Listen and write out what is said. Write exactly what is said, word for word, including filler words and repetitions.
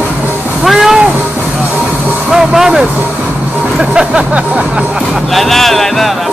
Real? No mames. La edad, la edad.